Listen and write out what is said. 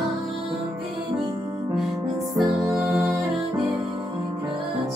Am venit în seara de Crăciun.